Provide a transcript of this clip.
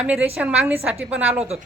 आम्ही रेशन मागणीसाठी पण आलो होतो.